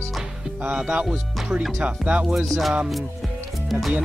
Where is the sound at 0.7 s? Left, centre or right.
Centre.